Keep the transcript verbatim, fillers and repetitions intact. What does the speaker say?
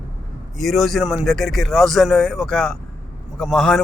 ఈ రోజున మన దగ్గరికి రాజు అనే ఒక ఒక మహాను.